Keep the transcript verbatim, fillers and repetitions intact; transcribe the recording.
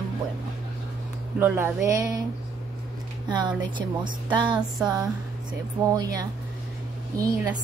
Bueno, lo lavé, ah, le eché mostaza, cebolla y la